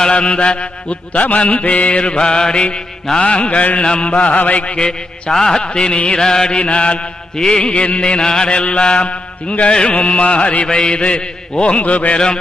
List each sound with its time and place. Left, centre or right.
0.0 s mantra: left
4.5 s mantra: left
7.6 s mantra: left
11.8 s mantra: left